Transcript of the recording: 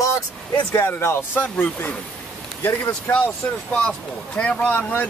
Locks, it's got it all. Sunroof even. You got to give us a call as soon as possible. Tameron Hyundai.